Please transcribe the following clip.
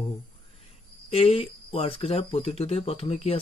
এই ৱাৰ্ডছকেইটাৰ প্ৰতিটোতে প্ৰথমে কি আছে?